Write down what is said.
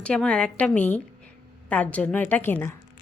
যেমন আর একটা মেয়ে, তার জন্য এটা কেনা।